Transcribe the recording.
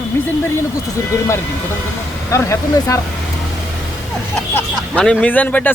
মিজান বেরিয়ে গোস্ত চুরি করে মারি দিন, কারণ হেতু নেই স্যার। মানে মিজান বেটা।